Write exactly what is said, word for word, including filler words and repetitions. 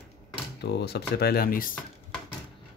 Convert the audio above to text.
तो सबसे पहले हम इस।